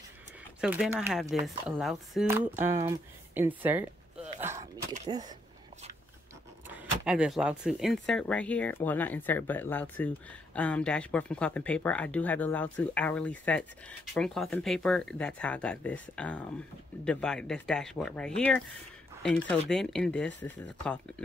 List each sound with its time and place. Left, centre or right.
0.6 s speech: centre
4.4 s a sound: centre
5.1 s speech: centre
6.7 s speech: centre